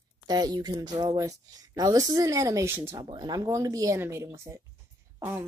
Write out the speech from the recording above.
that you can draw with. Now, this is an animation tablet, and I'm going to be animating with it.